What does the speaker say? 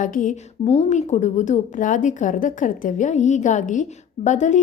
ಭೂಮಿ ಕೊಡುವುದು ಪ್ರಾಧಿಕಾರದ ಕರ್ತವ್ಯ. ಹೀಗಾಗಿ ಬದಲಿ.